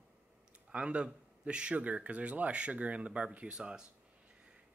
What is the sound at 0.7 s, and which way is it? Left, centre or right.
Speech, centre.